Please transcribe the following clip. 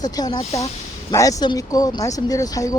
태어났다. 말씀 있고 말씀대로 살고.